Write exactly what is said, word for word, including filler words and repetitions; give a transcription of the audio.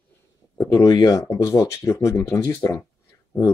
которую я обозвал четырехногим транзистором.